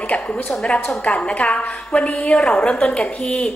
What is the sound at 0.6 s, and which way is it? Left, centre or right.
A woman's voice, centre.